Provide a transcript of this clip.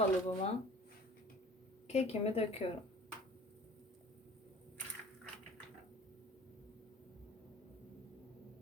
Kalıbıma kekimi döküyorum.